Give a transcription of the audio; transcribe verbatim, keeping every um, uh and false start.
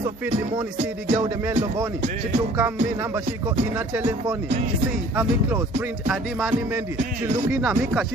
So feed the money, see the girl, the mellow bunny. She took on me number, she got in a telephone. She see I'm me close, print a the money mendy. She looking at me, 'cause she.